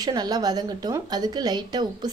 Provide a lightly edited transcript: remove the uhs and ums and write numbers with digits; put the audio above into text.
நல்லா வதங்கட்டும். அதுக்கு லைட்டாக உப்பு.